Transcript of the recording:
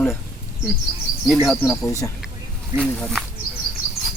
ನಿಲ್ಲಿ ಹೇಳ್ತೀನಿ ನಾ ಪೊಸಿಷನ್, ನಿಲ್ಲಿ ಹೇಳ್ತೀನಿ.